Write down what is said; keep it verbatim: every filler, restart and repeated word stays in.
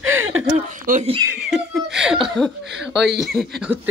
Oye, oye, usted.